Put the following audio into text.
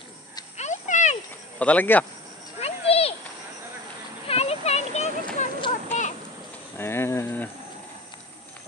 पता लग गया? हाँ जी, एलिफेंट के ऐसे पंख होते हैं।